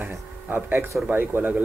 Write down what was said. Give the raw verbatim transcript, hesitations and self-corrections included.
है। आप एक्स और वाई को अलग अलग।